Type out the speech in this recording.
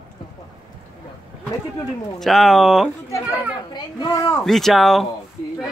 Metti più limone. Ciao. No, no. Di ciao.